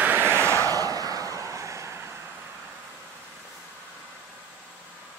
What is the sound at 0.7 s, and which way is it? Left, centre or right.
Vehicle, right.